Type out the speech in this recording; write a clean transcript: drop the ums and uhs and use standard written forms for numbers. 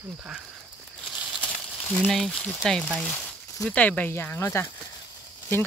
พุ้นค่ะ อยู่ใต้ใบยางเนาะจ้ะ เห็น